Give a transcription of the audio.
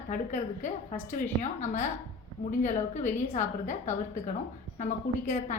தடுக்கிறதுக்கு ஃபஸ்ட்டு விஷயம், நம்ம முடிஞ்ச அளவுக்கு வெளியே சாப்பிட்றத தவிர்த்துக்கணும். நம்ம குடிக்கிற